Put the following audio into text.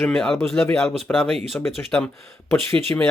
Albo z lewej, albo z prawej i sobie coś tam podświecimy.